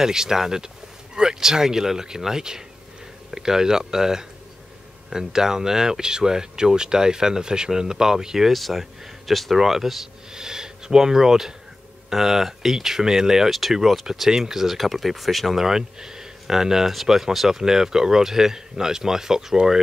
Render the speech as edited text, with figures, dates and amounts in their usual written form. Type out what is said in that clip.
Fairly standard rectangular looking lake that goes up there and down there, which is where George Day, Fenland Fisherman and the barbecue is, so just to the right of us. It's one rod each for me and Leo. It's two rods per team because there's a couple of people fishing on their own. And so both myself and Leo have got a rod here. Notice my Fox Rory.